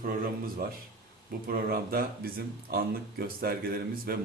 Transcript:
Programımız var. Bu programda bizim anlık göstergelerimiz ve